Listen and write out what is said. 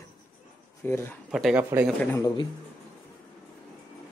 फिर फटेगा फोड़ेंगे फ्रेंड हम लोग भी।